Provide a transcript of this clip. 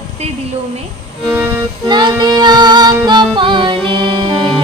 दिलों में। नदिया का पानी।